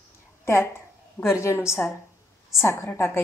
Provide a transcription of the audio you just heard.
त्यात गरजेनुसार साखर टाकायची.